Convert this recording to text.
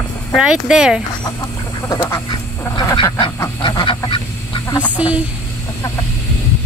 Right there. You see?